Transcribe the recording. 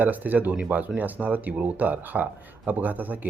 रस्त्याच्या दोन्ही बाजूने असणारा तीव्र उतार हा अपघाताचा.